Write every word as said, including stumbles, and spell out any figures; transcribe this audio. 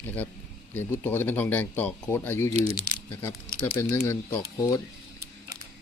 นะครับเหรียญพุทโธก็จะเป็นทองแดงตอกโค้ดอายุยืนนะครับถ้าเป็นเนื้อเงินตอกโค้ด